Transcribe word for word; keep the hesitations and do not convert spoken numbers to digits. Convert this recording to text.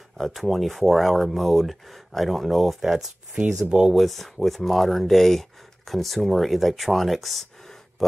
a twenty-four hour mode. I don't know if that's feasible with, with modern day consumer electronics.